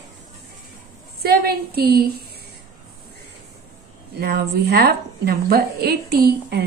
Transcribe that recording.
70. Now we have number 80 and